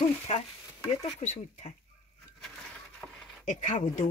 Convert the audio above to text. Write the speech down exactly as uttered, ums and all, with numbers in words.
था ये तो खुश था। एक दो।